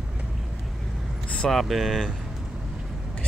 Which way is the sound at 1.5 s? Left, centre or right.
Centre.